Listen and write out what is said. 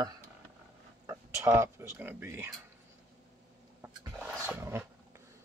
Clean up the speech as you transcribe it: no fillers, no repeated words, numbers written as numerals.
Our top is going to be so.